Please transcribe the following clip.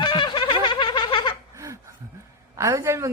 아유, 잘 먹.